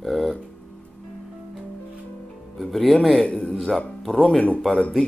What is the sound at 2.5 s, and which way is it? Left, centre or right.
Music, centre.